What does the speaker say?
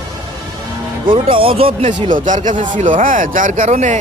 গরুটা অযত্নে ছিল যার কাছে ছিল, হ্যাঁ, যার কারণে।